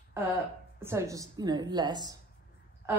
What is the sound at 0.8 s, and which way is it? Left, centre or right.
A woman's voice, centre.